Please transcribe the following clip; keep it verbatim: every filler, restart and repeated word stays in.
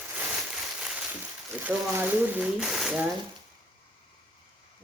Ito mga lodi, yan.